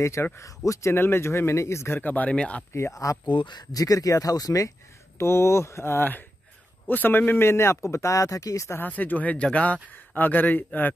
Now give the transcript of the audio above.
Nature, उस channel में जो है मैंने इस घर का बारे में आपको जिक्र किया था उसमें। तो उस समय में मैंने आपको बताया था कि इस तरह से जो है जगह अगर